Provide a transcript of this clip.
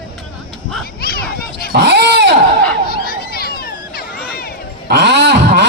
ఆహా!